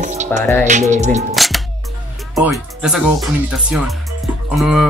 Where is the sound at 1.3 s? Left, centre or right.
Centre.